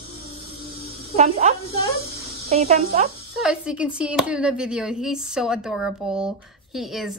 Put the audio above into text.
Thumbs up? Can you thumbs up? So as you can see into the video, he's so adorable. He is.